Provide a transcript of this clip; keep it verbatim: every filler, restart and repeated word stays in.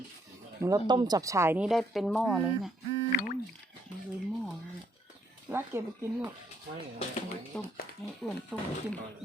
เราต้มจับฉ่ายนี่ได้เป็นหม้อเลยเนี่ย โอ้ยเลยหม้อเลย รักเก็บไปกินลูก เอาไปต้มให้อ้วนต้มกิน